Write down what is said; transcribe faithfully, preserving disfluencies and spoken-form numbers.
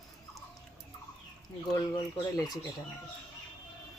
গোল গোল করে লেচি কেটে নেব।